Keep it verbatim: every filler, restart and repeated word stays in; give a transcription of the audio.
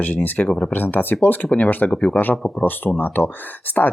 Zielińskiego w reprezentacji Polski, ponieważ tego piłkarza po prostu na to stać.